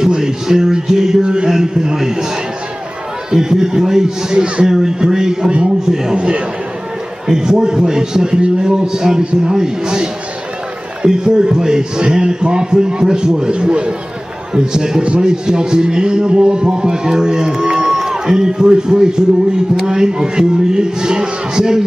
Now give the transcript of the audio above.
Place, Aaron Jager, Abington Heights. In fifth place, Aaron Craig of Honesdale. In fourth place, Stephanie Lelos, Abington Heights. In third place, Hannah Coffin, Crestwood. In second place, Chelsea Mann of Wallenpaupack area. And in first place with a winning time of 2 minutes, 7.